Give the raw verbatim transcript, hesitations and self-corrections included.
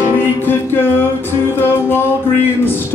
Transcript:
We could go to the Walgreens.